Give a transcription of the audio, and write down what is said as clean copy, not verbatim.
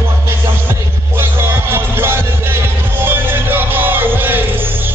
I think I'm snake. What car I'ma drive today? I'm doing it the hard way.